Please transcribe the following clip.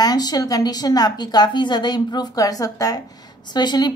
Financial condition आपकी काफ़ी ज़्यादा इम्प्रूव कर सकता है, स्पेशली।